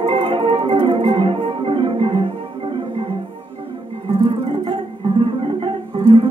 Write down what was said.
(no speech)